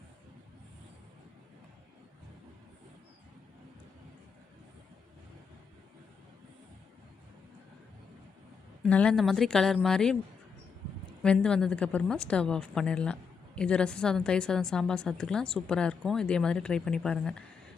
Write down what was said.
நல்லா இந்த மாதிரி கலர் மாதிரி வெந்து வந்ததுக்கப்புறமா ஸ்டவ் ஆஃப் பண்ணிடலாம். இது ரச சாதம், தயிர் சாதம், சாம்பார் சாதத்துக்கெலாம் சூப்பராக இருக்கும். இதே மாதிரி ட்ரை பண்ணி பாருங்கள்.